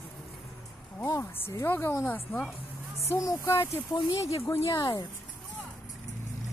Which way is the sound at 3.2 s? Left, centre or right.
Left.